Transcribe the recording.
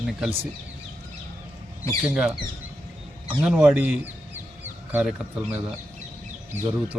కలిసి ముఖ్యంగా అంగన్వాడీ కార్యకర్తల మీద జరుగుతున్న.